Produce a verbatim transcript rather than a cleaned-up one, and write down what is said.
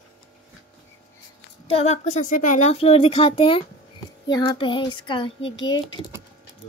तो अब आपको सबसे पहला फ्लोर दिखाते हैं। यहाँ पे है इसका ये गेट।